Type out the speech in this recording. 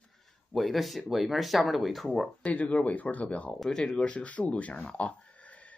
尾面下面的尾托，这只鸽尾托特别好，所以这只鸽是个速度型的啊。